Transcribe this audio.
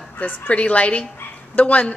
This pretty lady, the one